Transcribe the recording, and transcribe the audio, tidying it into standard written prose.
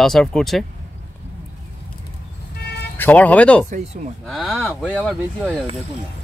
Serve করছে, সবার হবে তো? সেই সময়। হ্যাঁ, হয়ে আবার বেশি হয়ে যাবে, দেখুন না।